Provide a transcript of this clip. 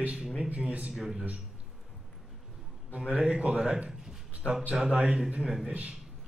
Filmin künyesi görülür. Bunlara ek olarak kitapçığa dahil edilmemiş.